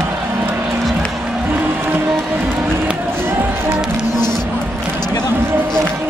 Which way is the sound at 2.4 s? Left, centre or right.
Right.